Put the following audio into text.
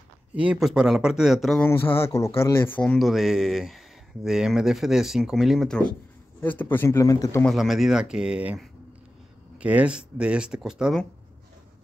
Y pues para la parte de atrás vamos a colocarle fondo de MDF de 5 milímetros. Este pues simplemente tomas la medida que es de este costado.